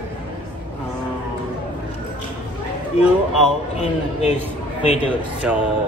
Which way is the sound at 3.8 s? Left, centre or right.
Centre.